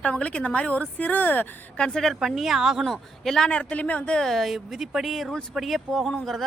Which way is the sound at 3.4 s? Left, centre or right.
Left.